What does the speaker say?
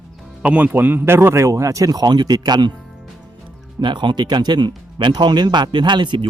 ประมวลผลได้รวดเร็วนะเช่นของอยู่ติดกัน นะของติดกันเช่นแหวนทองเหรียญบาทเหรียญ5เหรียญ10อยู่